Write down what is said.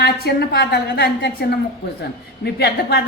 చిన్న పాదాలు కదా, అందుకని చిన్న ముక్క కోసాను. మీ పెద్ద పాదాలు.